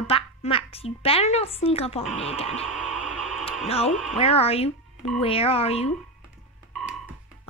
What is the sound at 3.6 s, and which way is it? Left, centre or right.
Speech, centre.